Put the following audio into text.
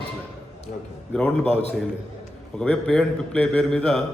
గ్రౌండ్లు బాగా చేయలేదు. ఒకవైపు pay and play పేరు మీద.